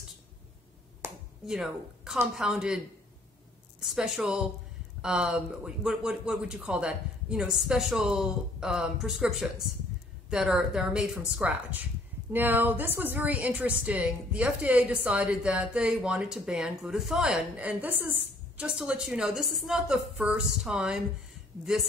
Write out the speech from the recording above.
You know, compounded special, what would you call that? You know, special prescriptions that are made from scratch. Now, this was very interesting. The FDA decided that they wanted to ban glutathione. And this is, just to let you know, this is not the first time this